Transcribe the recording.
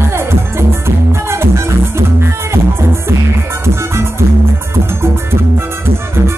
Derecha, izquierda, derecha, izquierda, derecha, sí.